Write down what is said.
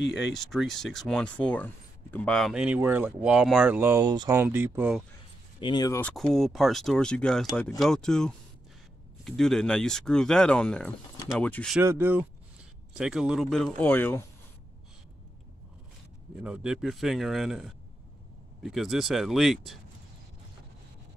PH3614. You can buy them anywhere, like Walmart, Lowe's, Home Depot, any of those cool part stores you guys like to go to. You can do that. Now you screw that on there. Now what you should do, take a little bit of oil, you know, dip your finger in it, because this had leaked.